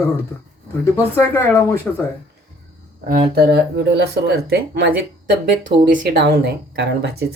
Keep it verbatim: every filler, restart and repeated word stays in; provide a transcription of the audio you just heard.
वाटतं थर्टी फर्स्टचा आहे का येळामोशाचा आहे? अं, तर व्हिडिओला सुरू करते. माझी तब्येत थोडीशी डाऊन आहे, कारण भाचीचं.